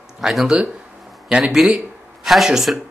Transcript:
Aydındır? Yəni biri Həşr.